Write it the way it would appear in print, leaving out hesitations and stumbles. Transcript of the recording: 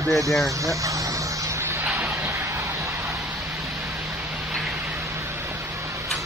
There, Darren. Yep.